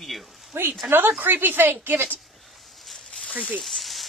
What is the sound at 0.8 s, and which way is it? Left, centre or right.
Speech, right.